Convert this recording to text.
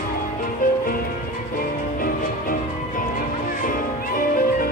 (no speech)